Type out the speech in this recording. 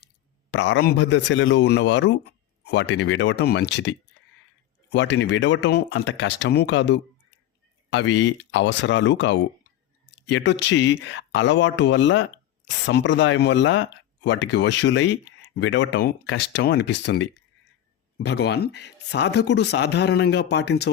ప్రారంభ దశలలో ఉన్నవారు వాటిని విడవటం మంచిది. వాటిని విడవటం అంత కష్టమూ కాదు, అవి అవసరాలు కావు. ఎటొచ్చి అలవాటు వల్ల, సంప్రదాయం వల్ల వాటికి వశులై విడవటం కష్టం అనిపిస్తుంది. భగవాన్, సాధకుడు సాధారణంగా పాటించ